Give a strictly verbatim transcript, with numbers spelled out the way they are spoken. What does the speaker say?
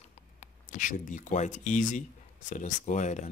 It should be quite easy. So just go ahead and